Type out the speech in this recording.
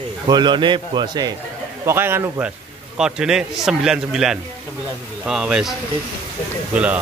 Bolone bose. Pokoknya nganu, Bos. Kodene 99. 99. Oh, wis. Kula.